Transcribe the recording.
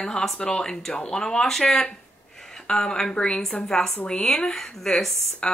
In the hospital and don't want to wash it. I'm bringing some Vaseline. This